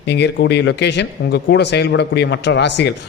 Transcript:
நீங்கள் இருக்கக்கூடிய லொக்கேஷன், உங்கள் கூட செயல்படக்கூடிய மற்ற ராசிகள்.